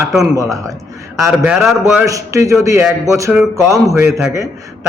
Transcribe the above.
Mutton বলা হয়। আর ভেড়ার বয়সটি যদি 1 বছরের কম হয়ে থাকে,